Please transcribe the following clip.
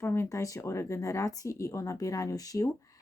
Pamiętajcie o regeneracji i o nabieraniu sił.